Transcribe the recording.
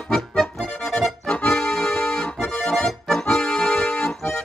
(no speech)